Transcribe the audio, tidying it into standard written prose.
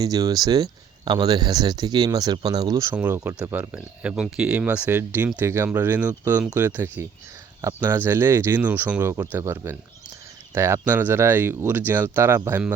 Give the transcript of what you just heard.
নিজেও এসে আমাদের হ্যাচারি থেকে এই মাছের পোনাগুলো সংগ্রহ করতে পারবেন। এবং কি এই মাছের ডিম থেকে আমরা রেণু উৎপাদন করে থাকি, আপনারা চাইলে এই রেণু সংগ্রহ করতে পারবেন। তাই আপনারা যারা এই অরিজিনাল তারা বাইম।